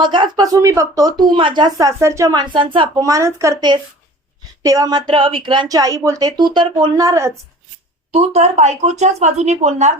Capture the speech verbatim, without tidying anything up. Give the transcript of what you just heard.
मगाचपासून मी बघतो तू माझ्या सासरच्या माणसांचा अपमानच करतेस. तेव्हा मात्र विक्रांतची आई बोलते, तू तर बोलणारच, तू तर बायकोच्याच बाजूने बोलणार.